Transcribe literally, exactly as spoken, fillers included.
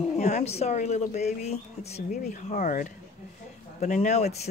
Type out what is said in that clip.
Yeah, I'm sorry, little baby. It's really hard. But I know it's